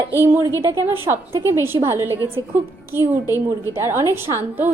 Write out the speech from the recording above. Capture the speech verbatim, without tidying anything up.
এই মুরগিটাকে আমার সব থেকে বেশি ভালো লেগেছে, খুব কিউট এই মুরগিটা, আর অনেক শান্ত।